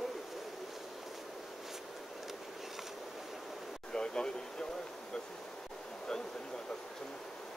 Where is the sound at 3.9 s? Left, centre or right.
Centre.